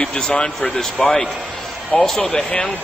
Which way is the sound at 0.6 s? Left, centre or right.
Centre.